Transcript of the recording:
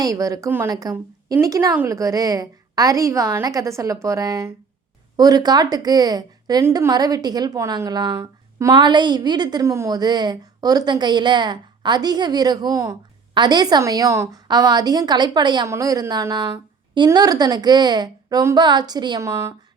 அனைவருக்கும் வணக்கம். இன்னைக்கு நான் உங்களுக்கு ஒரு அறிவான கதை சொல்ல போகிறேன். ஒரு காட்டுக்கு ரெண்டு மரவெட்டிகள் போனாங்களாம். மாலை வீடு திரும்பும் போது ஒருத்தன் கையில் அதிக விறகும் அதே சமயம் அவன் அதிகம் களைப்படையாமலும் இருந்தானா. இன்னொருத்தனுக்கு ரொம்ப ஆச்சரியமா.